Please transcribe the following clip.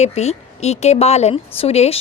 P, E K Balan, Suresh.